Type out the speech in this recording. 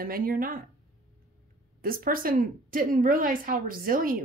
And you're not. This person didn't realize how resilient